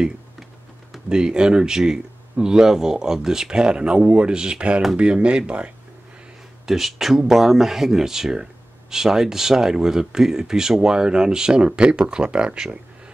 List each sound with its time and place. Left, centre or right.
1.0 s speech: centre
6.6 s speech: centre